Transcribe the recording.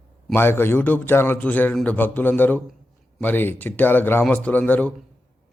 మా యొక్క YouTube channel చూసేటువంటి భక్తులందరూ, మరి చిట్యాల గ్రామస్తులందరూ.